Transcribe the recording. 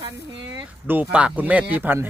ดูปากคุณแม่ตีพัน